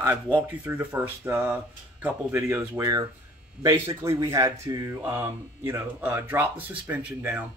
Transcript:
I've walked you through the first couple videos where basically we had to, drop the suspension down.